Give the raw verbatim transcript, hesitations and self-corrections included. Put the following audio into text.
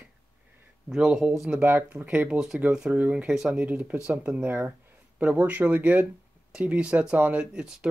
Drilled holes in the back for cables to go through in case I needed to put something there. But it works really good. T V sets on it. It's